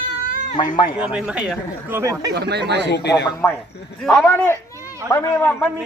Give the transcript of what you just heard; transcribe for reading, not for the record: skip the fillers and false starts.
ไม่ไหม้ กลัวไม่ไหมอ่ะกลัวไม่ไหม ไม่ กลัวมันไหม้เอามานี่มันมี